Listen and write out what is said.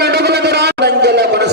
అడుగుల దూరాన్ని.